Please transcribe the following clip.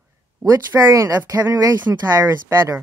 Which variant of Kevin Racing Tire is better?